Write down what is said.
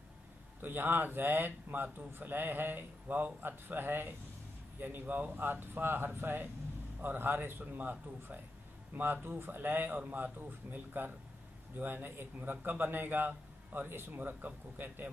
तो यहाँ ज़ैद मातूफ़ अलैह है, वाव अत्फ़ है यानी वाव आतफ़ा हर्फ है, और हारिसुन मातूफ़ है। मातूफ़ अलैह और मातूफ़ मिलकर जो है ना एक मुरक्कब बनेगा और इस मुरक्कब को कहते हैं।